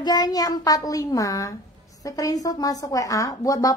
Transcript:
Harganya 45. Screenshot masuk WA buat Bapak.